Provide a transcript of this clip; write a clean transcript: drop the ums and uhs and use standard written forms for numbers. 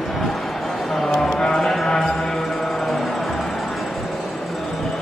ตลอดกาลนานเทอญ